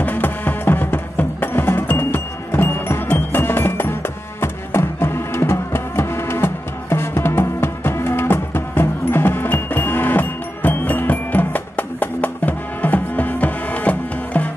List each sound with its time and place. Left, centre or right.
0.0 s music: left